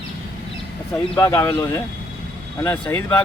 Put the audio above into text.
શહીદ બાગ આવેલો છે અને શહીદ બાગ.